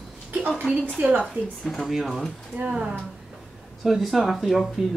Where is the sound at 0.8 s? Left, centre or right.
Right.